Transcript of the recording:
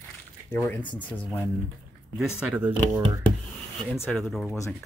There were instances when this side of the door, the inside of the door wasn't